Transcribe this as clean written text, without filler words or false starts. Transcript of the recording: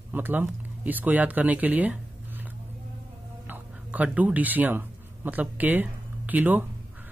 मतलब इसको याद करने के लिए खड्डू डीसीएम, मतलब के किलो।